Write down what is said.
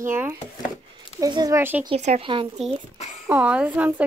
Here. This is where she keeps her panties. Oh, this one's so